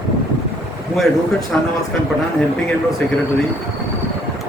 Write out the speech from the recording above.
હું advocate Shahnawaz Khan Pathan, helping હેન્ડનો secretary.